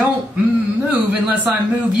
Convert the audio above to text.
Don't move unless I move